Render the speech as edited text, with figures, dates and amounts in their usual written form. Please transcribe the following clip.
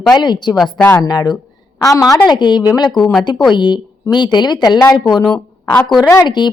రూపాయలు ఇచ్చి వస్తా అన్నాడు. ఆ మాటలకి విమలకు మతిపోయి, మీ తెలివి తెల్లారిపోను, ఆ కుర్రాడికి